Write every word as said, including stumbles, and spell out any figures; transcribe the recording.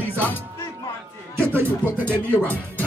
Get the you protect them era.